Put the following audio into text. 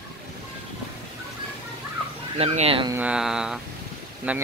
5.000.